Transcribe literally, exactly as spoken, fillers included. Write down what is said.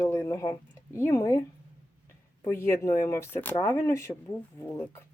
Бджолиного. І ми поєднуємо все правильно, щоб був вулик.